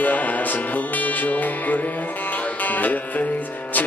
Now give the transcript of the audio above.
Eyes and hold your breath. Have faith.